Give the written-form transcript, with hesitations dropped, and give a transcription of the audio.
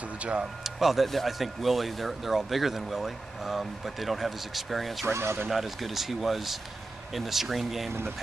To the job? Well, I think Willie, they're all bigger than Willie, but they don't have his experience right now. They're not as good as he was in the screen game in the